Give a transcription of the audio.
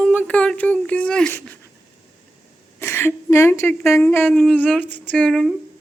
Ama kar çok güzel. Gerçekten kendimi zor tutuyorum.